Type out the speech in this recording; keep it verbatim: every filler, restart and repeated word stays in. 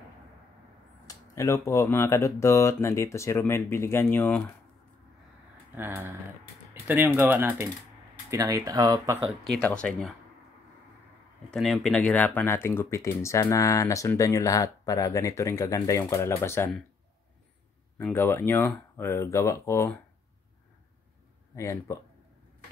Hello po mga kadotdot, nandito si Romel Biliganyo. Uh, ito na yung gawa natin. Pinakita, oh, pakita ko sa inyo. Ito na yung pinaghirapan natin gupitin. Sana nasundan nyo lahat para ganito rin kaganda yung kalalabasan ng gawa nyo or gawa ko. Ayan po.